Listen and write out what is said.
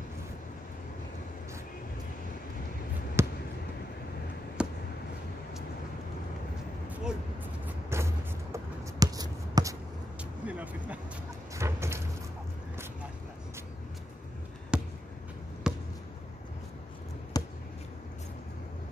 Nilapit na. Last, last.